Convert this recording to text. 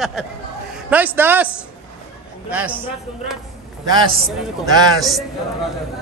Nice, Das! Das. Das. Das.